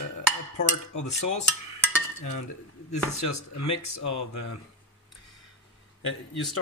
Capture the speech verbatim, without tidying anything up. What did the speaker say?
A part of the sauce, and this is just a mix of uh, you start.